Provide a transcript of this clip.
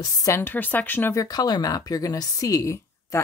The center section of your color map, you're going to see that